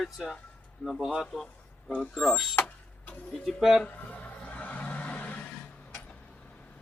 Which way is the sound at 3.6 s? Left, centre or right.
Centre.